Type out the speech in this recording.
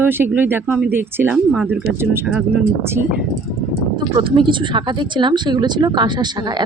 তো সেগুলোই দেখো আমি দেখছিলাম, মা দুর্গার জন্য শাখাগুলো নিচ্ছি। তো প্রথমে কিছু শাখা দেখছিলাম, সেগুলো ছিল কাঁসার শাখা।